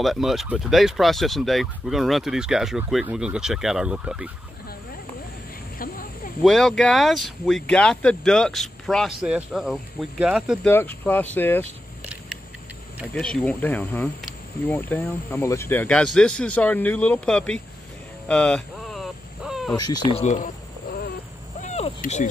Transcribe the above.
That much, but today's processing day. We're going to run through these guys real quick and we're going to go check out our little puppy. All right, well, come on down. Well, guys, we got the ducks processed. Uh-oh, we got the ducks processed. I guess you want down, huh? You want down? I'm going to let you down. Guys, this is our new little puppy. Oh, she sees, look. She sees.